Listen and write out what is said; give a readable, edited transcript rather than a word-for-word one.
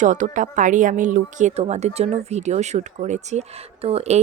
যতটা পারি আমি লুকিয়ে তোমাদের জন্য ভিডিও শ্যুট করেছি। তো এই।